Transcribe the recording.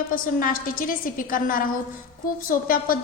पासून नाश्त्याची रेसिपी करणार आहोत. खूप सोप्या पद्धतीने.